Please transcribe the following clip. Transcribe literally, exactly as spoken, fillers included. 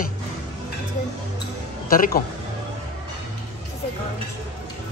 It's good. Está rico. Tastes like orange.